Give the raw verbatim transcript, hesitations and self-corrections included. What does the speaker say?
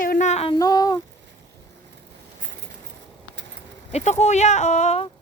Na ano. Ito, kuya, oh.